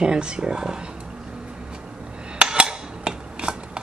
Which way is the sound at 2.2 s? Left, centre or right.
Right.